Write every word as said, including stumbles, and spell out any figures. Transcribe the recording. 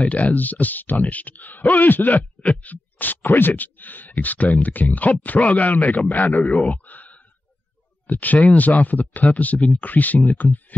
As astonished. "Oh, this is exquisite!" exclaimed the king. "Hop Frog, I'll make a man of you." The chains are for the purpose of increasing the confusion.